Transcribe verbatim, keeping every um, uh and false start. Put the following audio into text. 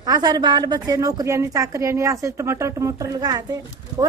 आ सारे बाल बच्चे नौकरियां नहीं चाकरियां नहीं, ऐसे टमाटर टमाटर लगाए थे। और।